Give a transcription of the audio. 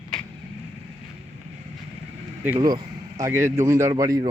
এগুলো আগে জমিদার বাড়ির।